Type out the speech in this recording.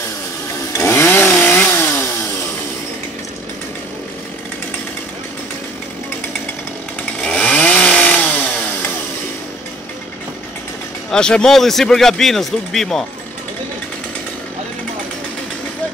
Është e modhi sipër kabinës, nuk bi mo.